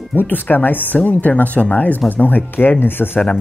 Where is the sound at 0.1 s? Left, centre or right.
Left.